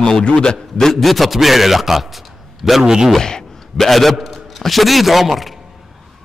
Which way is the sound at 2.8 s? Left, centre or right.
Centre.